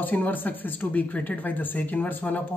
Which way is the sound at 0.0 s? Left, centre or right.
Left.